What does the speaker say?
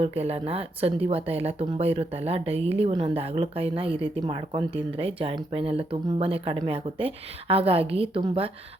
ಅವ್ರಿಗೆಲ್ಲನ ಸಂಧಿವಾತ ಎಲ್ಲ ತುಂಬ ಇರುತ್ತಲ್ಲ, ಡೈಲಿ ಒಂದೊಂದು ಹಾಗಲಕಾಯಿನ ಈ ರೀತಿ ಮಾಡ್ಕೊಂಡು ತಿಂದರೆ ಜಾಯಿಂಟ್ ಪೈನ್ ಎಲ್ಲ ತುಂಬಾ ಕಡಿಮೆ ಆಗುತ್ತೆ. ಹಾಗಾಗಿ ತುಂಬ.